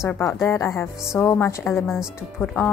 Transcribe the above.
Sorry about that, I have so much elements to put on.